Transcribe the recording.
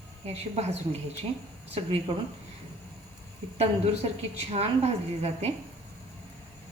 ही अशी भाजून घ्यायची सगळीकडून. ही तंदूरसारखी छान भाजली जाते.